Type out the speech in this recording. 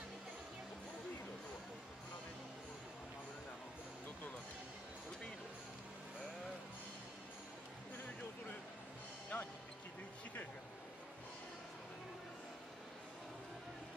これでいいの？ずっとなってこれでいいの？じゃあそれ何って聞いてきて。